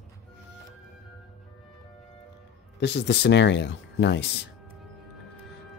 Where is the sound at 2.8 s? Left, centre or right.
Left.